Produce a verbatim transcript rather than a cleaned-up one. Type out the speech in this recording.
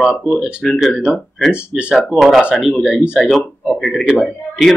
आपको एक्सप्लेन कर देता हूँ फ्रेंड्स, जिससे आपको और आसानी हो जाएगी size of operator के बारे में, ठीक है।